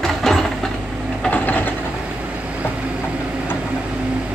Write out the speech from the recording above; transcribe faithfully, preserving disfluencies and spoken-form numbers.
(no speech)